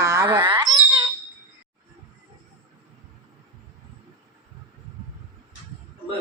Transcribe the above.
പാവം.